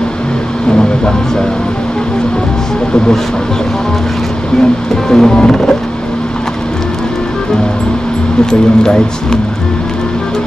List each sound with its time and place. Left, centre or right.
5.1 s speech: centre
8.5 s speech: centre